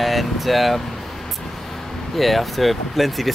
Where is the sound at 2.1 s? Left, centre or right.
Centre.